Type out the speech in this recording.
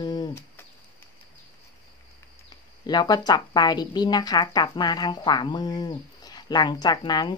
อ แล้วก็จับปลายริบบิ้นนะคะ กลับมาทางขวามือ หลังจากนั้น